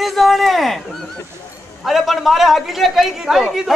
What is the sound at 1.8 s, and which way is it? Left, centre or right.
A man's voice, centre.